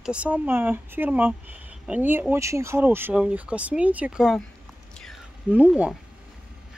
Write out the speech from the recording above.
Та самая фирма, они очень хорошая у них косметика, но